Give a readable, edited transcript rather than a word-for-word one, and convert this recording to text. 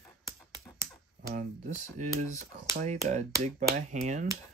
This is clay that I dig by hand.